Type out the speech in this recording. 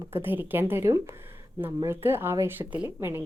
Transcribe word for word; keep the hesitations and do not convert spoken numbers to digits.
നമുക്ക് ധരിക്കാൻ തരും. നമ്മൾക്ക് ആ വേഷത്തിൽ വേണമെങ്കിൽ.